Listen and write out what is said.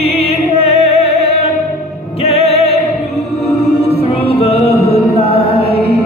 Get through the night.